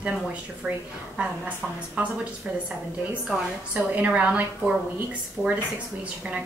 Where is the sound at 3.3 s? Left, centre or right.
Centre.